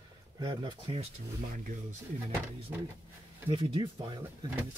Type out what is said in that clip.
But I have enough clearance to where mine goes in and out easily. And if you do file it, I mean, it's